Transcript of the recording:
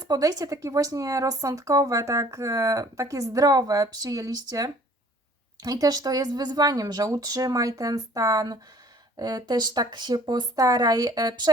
Podejście takie właśnie rozsądkowe, tak, takie zdrowe przyjęliście. I też to jest wyzwaniem, że utrzymaj ten stan, też tak się postaraj.